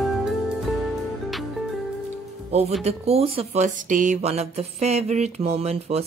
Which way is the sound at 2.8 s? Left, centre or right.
Right.